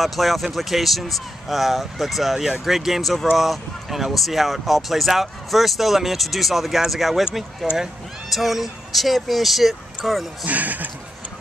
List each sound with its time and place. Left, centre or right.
0.0 s speech: centre
10.4 s speech: right